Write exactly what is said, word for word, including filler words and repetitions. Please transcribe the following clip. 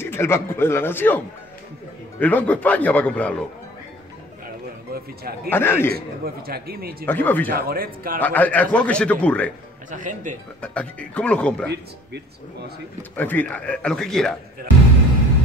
El Banco de la Nación. El Banco de España va a comprarlo. Claro, bueno, no puede fichar a Kimmich, A nadie. No puede fichar a Kimmich, ¿A quién va a fichar? A Goretzka, A, a, al jugador que se te ocurre. A esa gente. ¿A- ¿Cómo los compra? Wirtz, Wirtz, o así. En fin, a, a lo que quiera.